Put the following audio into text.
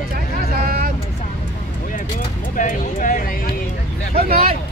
仔卡神，好嘢，good，唔好避，唔好避。推埋。